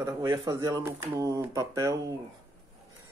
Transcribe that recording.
Eu ia fazer ela no papel.